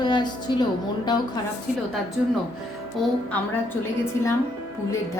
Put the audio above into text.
হয়ে আসছিল, মনটাও খারাপ ছিল, তার জন্য আমরা চলে গেছিলাম পুলের।